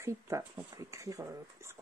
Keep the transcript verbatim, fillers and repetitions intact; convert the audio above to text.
On peut écrire euh, ce